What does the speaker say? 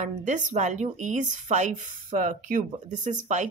And this value is 5 cube. This is 5.